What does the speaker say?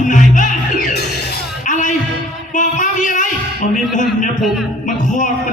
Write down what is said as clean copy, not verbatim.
นาย เอ้ยอะไร บอกมามีอะไร ตอนนี้เมียผมมันคลอด